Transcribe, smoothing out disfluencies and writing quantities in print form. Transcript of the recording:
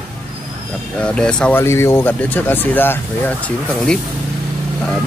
Đề sau Alivio, gạt đĩa trước Asira với 9 thằng lít.